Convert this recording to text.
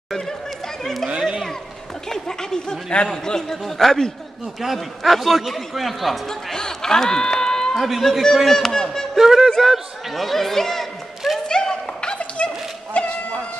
You ready? Okay, for Abby, look. Abby, look, look. Abby. Look, Abby. Abs, look. Look at Grandpa. Abby. Abby, look at Grandpa. There it is, Abs. Look, wait, wait. Who's there? Abby, Watch, watch.